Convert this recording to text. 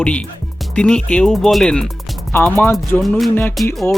করি। তিনি এও বলেন, আমার জন্যই নাকি ওর।